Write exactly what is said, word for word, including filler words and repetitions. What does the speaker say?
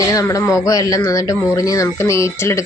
നമ്മുടെ മുഖം എല്ലാം നന്നായിട്ട് മുറിഞ്ഞ് നമുക്ക് നീറ്റിലെടുക്കാം.